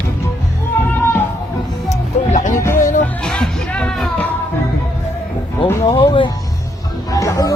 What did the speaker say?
Ito, laki nito eh, no? Home na home eh. Laki.